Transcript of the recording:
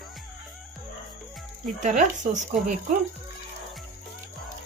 ಈ ಥರ ಸೋಸ್ಕೋಬೇಕು.